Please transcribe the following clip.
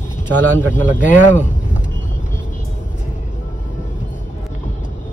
चालान कटने लग गए हैं अब।